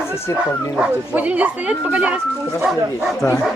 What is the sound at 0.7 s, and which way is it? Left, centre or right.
Speech, centre.